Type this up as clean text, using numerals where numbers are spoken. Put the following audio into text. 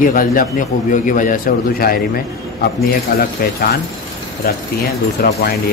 ये गज़लें अपनी खूबियों की वजह से उर्दू शायरी में अपनी एक अलग पहचान रखती हैं। दूसरा पॉइंट।